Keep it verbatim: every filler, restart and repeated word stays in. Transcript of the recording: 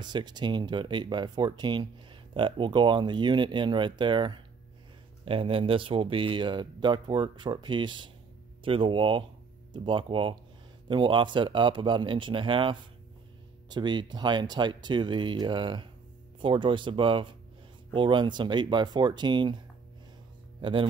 sixteen to an eight by fourteen. That will go on the unit end right there. And then this will be a ductwork short piece through the wall, the block wall. Then we'll offset up about an inch and a half to be high and tight to the uh, floor joist above. We'll run some eight by fourteen, and then